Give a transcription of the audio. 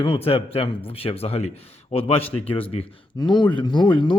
Ну, це прям вообще взагалі. От бачите, який розбіг. 0, 0, 0.